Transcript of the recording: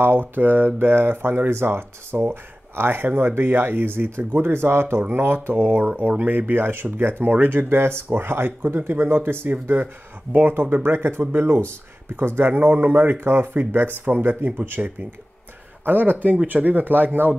The final result. So I have no idea, is it a good result or not, or maybe I should get more rigid desk, or I couldn't even notice if the bolt of the bracket would be loose, because there are no numerical feedbacks from that input shaping. Another thing which I didn't like now.